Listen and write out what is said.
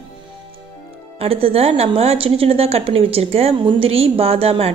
அடுத்ததாக நம்ம சின்ன சின்னதாக கட் பண்ணி வச்சுருக்க முந்திரி, பாதாம் ஆட்.